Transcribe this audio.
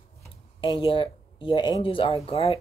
And your angels are